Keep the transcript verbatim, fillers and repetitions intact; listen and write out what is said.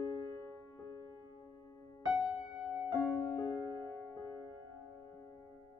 (no speech)